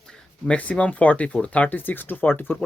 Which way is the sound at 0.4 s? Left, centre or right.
Left.